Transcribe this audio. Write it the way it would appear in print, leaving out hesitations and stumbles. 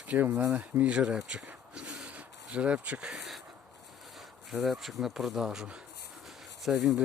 Такий у мене мій жеребчик. Жеребчик на продажу. Це він.